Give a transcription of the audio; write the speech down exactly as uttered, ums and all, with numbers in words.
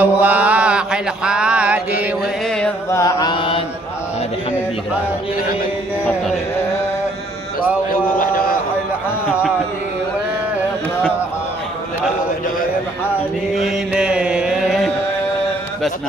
رواح الحادي والضعان. هذه حمد بيقراها خطري. رواح الحادي والضعان. بس.